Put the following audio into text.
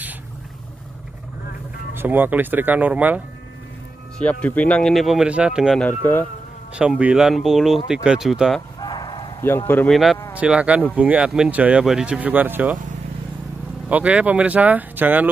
Semua kelistrikan normal. Siap dipinang ini pemirsa dengan harga 93 juta. Yang berminat silahkan hubungi admin Jaya Badi Jeep Sukoharjo. Oke pemirsa, jangan lupa.